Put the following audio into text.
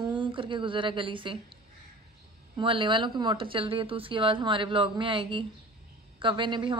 करके गुजरा गली से। मोहल्ले वालों की मोटर चल रही है तो उसकी आवाज़ हमारे व्लॉग में आएगी। कौवे ने भी।